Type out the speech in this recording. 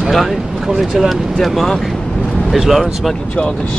Okay, we're coming into land in Denmark. There's Lawrence making childish.